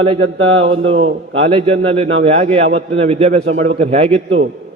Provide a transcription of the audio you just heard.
College ಅಂತ ಒಂದು ಕಾಲೇಜನ್ನಲ್ಲಿ ನಾವು ಹೇಗೆ ಯಾವತ್ತಿನ ವಿದ್ಯಾಭ್ಯಾಸ ಮಾಡ್ಬೇಕಾದ್ರೆ ಹೇಗಿತ್ತು.